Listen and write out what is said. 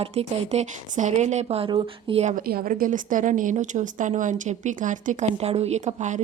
కార్తీక్ అయితే సరేలే పారు, ఎవరు గెలుస్తారో నేను చూస్తాను అని చెప్పి కార్తీక్ అంటాడు. ఇక.